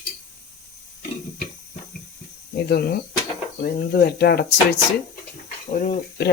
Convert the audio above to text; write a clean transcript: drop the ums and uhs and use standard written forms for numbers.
ഇതൊന്ന് വെന്ത് വരട്ടെ. അടച്ച് വെച്ച് ഒരു